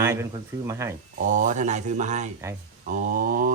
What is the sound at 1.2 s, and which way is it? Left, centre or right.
Speech, right.